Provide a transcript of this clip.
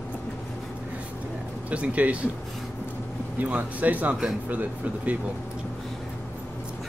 Just in case you want to say something for the people.